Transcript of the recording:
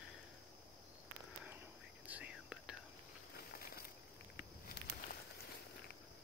I don't know if you can see them, but.